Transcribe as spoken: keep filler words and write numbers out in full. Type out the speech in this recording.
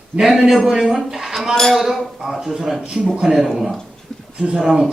내 눈에 보이는 건 딱 말하거든. 아, 저 사람 행복한 애로구나. 저 사람은.